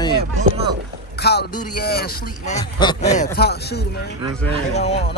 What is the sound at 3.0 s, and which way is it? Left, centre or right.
Speech, left.